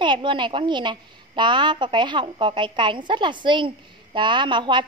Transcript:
Đẹp luôn này, các bác nhìn này. Đó, có cái họng, có cái cánh rất là xinh. Đó, mà hoa.